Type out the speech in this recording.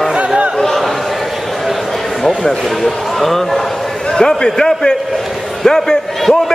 I'm hoping that's what it is. Uh-huh. Dump it, dump it, dump it. Pull it.